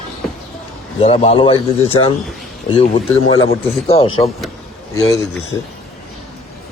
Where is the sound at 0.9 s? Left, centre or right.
Centre.